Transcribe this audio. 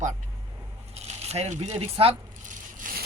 পাট সাইডের এদিক সাত।